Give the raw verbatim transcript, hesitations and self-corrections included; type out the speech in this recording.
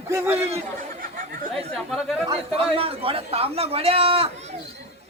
नाही, शापाला गरम दिसतं बाई. थांब ना गोड्या, थांब ना गोड्या.